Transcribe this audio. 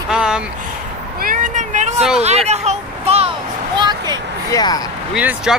We're in the middle of Idaho Falls, walking. Yeah, we just dropped.